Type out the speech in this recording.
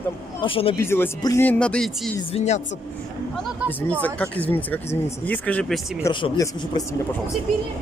Там Маша обиделась. Блин, надо идти извиняться. Извиниться, как извиниться, как извиниться? Иди скажи, прости меня. Хорошо, я скажу, прости меня, пожалуйста.